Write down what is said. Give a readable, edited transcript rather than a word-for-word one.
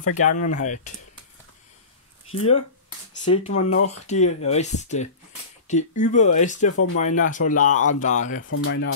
Vergangenheit. Hier sieht man noch die Reste, die Überreste von meiner Solaranlage, von meiner.